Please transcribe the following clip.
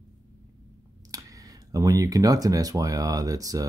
And when you conduct an SYR that's